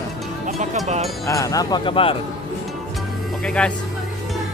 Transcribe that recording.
Apa kabar? Ah, apa kabar? Oke guys.